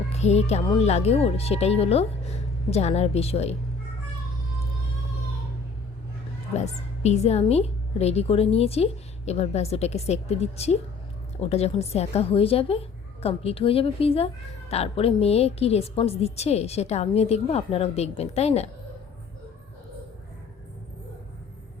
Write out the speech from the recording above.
খেয়ে কেমন লাগে ওর, সেটাই হলো জানার বিষয়। ব্যাস, পিৎজা আমি রেডি করে নিয়েছি। এবার ব্যাস ওটাকে সেঁকতে দিচ্ছি। ওটা যখন সেঁকা হয়ে যাবে, কমপ্লিট হয়ে যাবে পিৎজা, তারপরে মেয়ে কি রেসপন্স দিচ্ছে সেটা আমিও দেখবো, আপনারাও দেখবেন, তাই না?